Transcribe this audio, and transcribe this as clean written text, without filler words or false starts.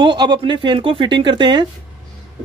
तो अब अपने फैन को फिटिंग करते हैं।